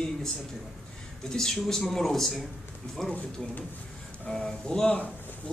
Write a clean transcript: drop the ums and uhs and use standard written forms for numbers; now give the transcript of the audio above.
Ініціатива. У 2008 році, 2 роки тому, була.